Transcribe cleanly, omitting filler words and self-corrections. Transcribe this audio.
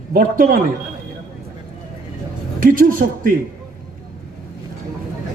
বর্তমানে কিছু শক্তি।